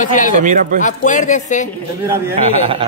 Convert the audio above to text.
Se mira, pues. Acuérdese. Se mira bien. Mire.